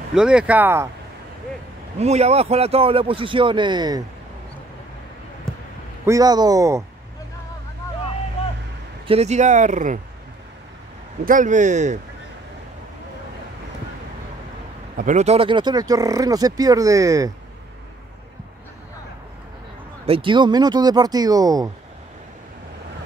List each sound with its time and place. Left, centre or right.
0.1 s speech: centre
2.0 s a man's voice: right
5.5 s basketball bounce: centre
6.0 s speech: centre
9.0 s speech: right
11.2 s speech: right
15.0 s speech: right; by 17.3 s centre
20.1 s speech: right